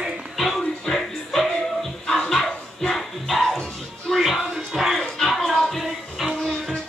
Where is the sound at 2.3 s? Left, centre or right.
Centre.